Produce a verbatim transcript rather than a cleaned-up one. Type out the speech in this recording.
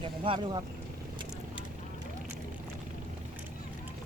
เดี๋ยวผมพาไปดูครับ